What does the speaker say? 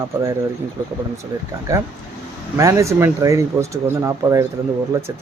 40,000 வரைக்கும் கொடுக்கப்படும் சொல்லியிருக்காங்க. மேனேஜ்மெண்ட் ட்ரைனிங் போஸ்ட்டுக்கு வந்து 40,000த்துலேருந்து ஒரு லட்சத்தி.